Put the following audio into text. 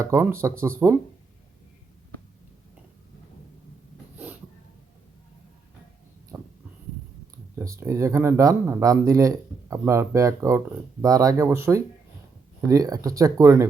Account successful. Just এই যেখানে ডান ডান দিলে আপনার ব্যাক আউট, তার আগে অবশ্যই একটা চেক করে নেবেন।